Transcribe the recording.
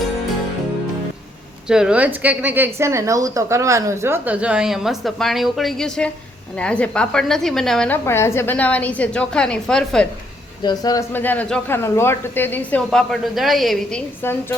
જો રોજ કંઈક ને કંઈક છે ને નવું તો કરવાનું જ હો. તો જો અહીંયા મસ્ત પાણી ઉકળી ગયું છે અને આજે પાપડ નથી બનાવવાના, પણ આજે બનાવવાની છે ચોખાની ફરફર. જો સરસ મજાનો ચોખાનો લોટ તે દિવસે હું પાપડનું દળાઈ આવી હતી સંચો.